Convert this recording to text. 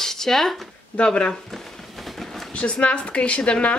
Dobra. 16 i 17.